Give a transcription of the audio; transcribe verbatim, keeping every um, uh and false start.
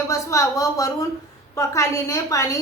बसवा व वरून पखालीने पाणी.